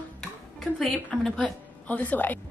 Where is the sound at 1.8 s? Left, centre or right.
Centre.